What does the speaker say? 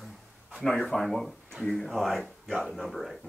No, you're fine. What you? Oh, I got a number I can.